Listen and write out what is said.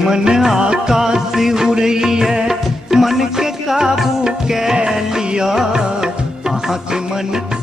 मन आकाश उड़ैये, मन के काबू कै लिया, अहाँ के मन।